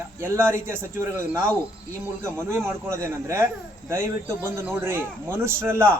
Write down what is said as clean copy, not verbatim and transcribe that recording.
ಎಲ್ಲ ರೀತಿಯ ಸಚಿವರುಗಳಿಗೆ ನಾವು ಈ ಮೂಲಕ ಮನವಿ ಮಾಡ್ಕೊಳ್ಳೋದೇನೆಂದ್ರೆ, ದಯವಿಟ್ಟು ಬಂದು ನೋಡ್ರಿ, ಮನುಷ್ಯರಲ್ಲ.